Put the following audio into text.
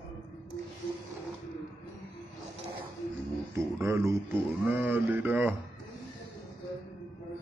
Luto na, luto na, lina.